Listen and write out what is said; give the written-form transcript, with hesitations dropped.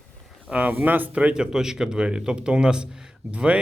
А в нас третя точка двері. Тобто у нас двері.